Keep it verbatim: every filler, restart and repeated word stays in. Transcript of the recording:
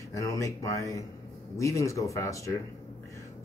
And it'll make my weavings go faster.